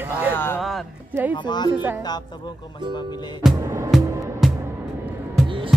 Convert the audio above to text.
जय यीशु। आप सबों को महिमा मिले।